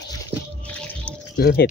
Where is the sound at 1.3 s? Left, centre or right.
Left.